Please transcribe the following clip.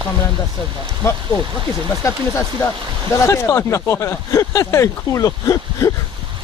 Fammela andare a salvare. Ma oh, ma che sembra? Scappino sassi dalla terra. Madonna buona, è il culo.